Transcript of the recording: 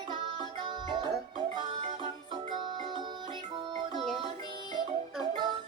가방 속 거울을 보더니.